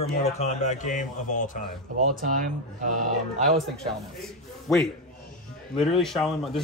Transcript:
Mortal Kombat game of all time? Of all time, I always think Shaolin Monks. Wait, literally Shaolin Monks. This